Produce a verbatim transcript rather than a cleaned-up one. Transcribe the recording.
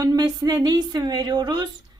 Dönmesine ne isim veriyoruz?